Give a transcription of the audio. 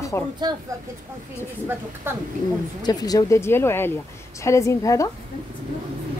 آخر. كتكون فيه نسبه القطن كيكون زوين، حتى في الجودة ديالو عالية. شحال زين بهذا؟